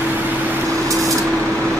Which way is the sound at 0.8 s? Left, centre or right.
Right.